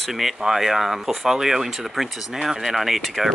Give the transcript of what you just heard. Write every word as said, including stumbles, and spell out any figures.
Submit my um, portfolio into the printers now, and then I need to go